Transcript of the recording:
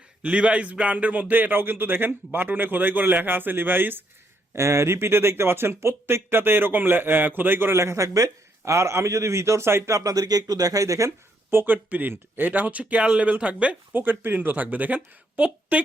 Levi's ব্র্যান্ডের মধ্যে, এটাও কিন্তু দেখেন বাটনে খোদাই করে লেখা আছে লিভাইস। রিপিটে দেখতে পাচ্ছেন প্রত্যেকটাতে এরকম খোদাই করে লেখা থাকবে। আর আমি যদি ভিতর সাইডটা আপনাদেরকে একটু দেখাই, দেখেন পকেট প্রিন্ট, এটা হচ্ছে কেয়ার লেভেল থাকবে, পকেট প্রিন্টও থাকবে। দেখেন প্রত্যেক।